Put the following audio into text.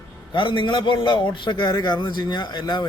കാരണം നിങ്ങളെപ്പോലുള്ള ഓട്ടോറിക്ഷക്കാർ, കാരണം എന്ന് വെച്ച് കഴിഞ്ഞാൽ എല്ലാ